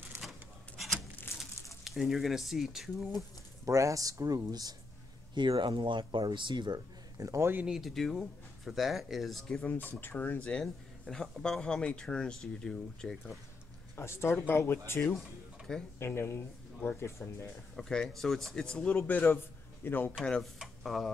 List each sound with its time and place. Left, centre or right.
0.2 s rub: centre
1.9 s speech: centre
3.6 s speech: right
5.3 s speech: right
7.2 s speech: right
7.6 s speech: centre
9.7 s speech: left; by 13.4 s centre
13.9 s speech: left
15.1 s a sound: centre
16.0 s speech: left
17.7 s speech: centre; by 20.2 s left
20.5 s speech: centre